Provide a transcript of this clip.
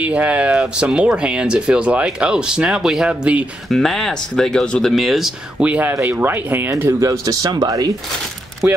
We have some more hands, it feels like. Oh, snap, we have the mask that goes with The Miz. We have a right hand who goes to somebody. We have